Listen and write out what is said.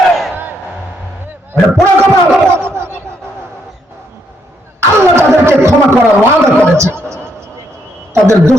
এটা পোড়া কপাল। আল্লাহ তাদেরকে ক্ষমা করার ওয়াদা করেছে, তাদের।